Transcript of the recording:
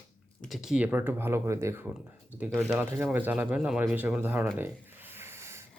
এটা কি আপনারা একটু ভালো করে দেখুন, যদি কারো জানা থাকে আমাকে জানাবেন, আমার এই বিষয়ে কোনো ধারণা নেই।